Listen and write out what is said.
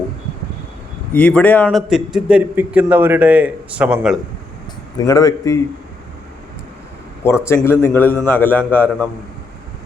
ഇവിടെയാണ് തെറ്റിദ്ധരിപ്പിക്കുന്നവരുടെ ശ്രമങ്ങൾ. നിങ്ങളുടെ വ്യക്തി കുറച്ചെങ്കിലും നിങ്ങളിൽ നിന്ന് അകലാൻ കാരണം.